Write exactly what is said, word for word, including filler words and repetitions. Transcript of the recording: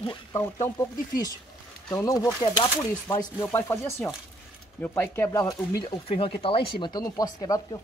tá, tá um pouco difícil. Então não vou quebrar por isso, mas meu pai fazia assim, ó. Meu pai quebrava, o milho, o feijão aqui tá lá em cima, então não posso quebrar porque o